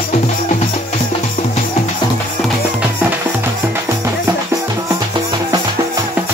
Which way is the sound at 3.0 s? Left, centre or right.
Centre.